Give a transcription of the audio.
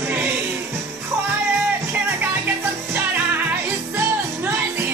Quiet! Can a guy get some shut-eye? It's so noisy.